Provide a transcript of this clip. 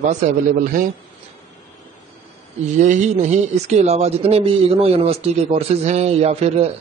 पास available हैं। यही नहीं, इसके अलावा जितने भी इग्नू यूनिवर्सिटी के कोर्सेज हैं या फिर।